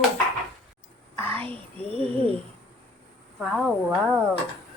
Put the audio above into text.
আয় রে, wow wow.